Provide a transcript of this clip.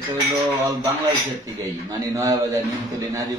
এটা হলো অল বাংলাদেশের থেকেই, মানে নয়াবাজার, নিমতলি, নাজির।